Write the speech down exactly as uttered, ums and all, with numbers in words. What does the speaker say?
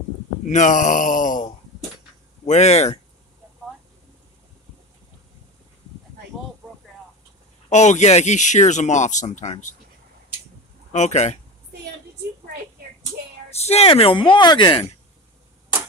No. Where? The bolt broke off. Oh, yeah, he shears them off sometimes. Okay. Sam, did you break your chair? Samuel Morgan!